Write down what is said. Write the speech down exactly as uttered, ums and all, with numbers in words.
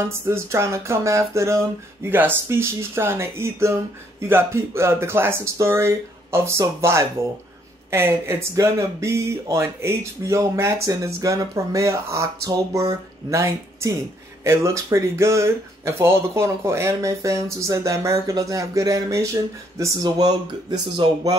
Monsters trying to come after them. You got species trying to eat them. You got people, uh, the classic story of survival. And it's gonna be on H B O Max, and it's gonna premiere October nineteenth. It looks pretty good. And for all the quote-unquote anime fans who said that America doesn't have good animation, this is a well, this is a well.